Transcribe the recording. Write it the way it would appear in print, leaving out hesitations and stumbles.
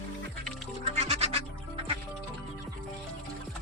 (no speech)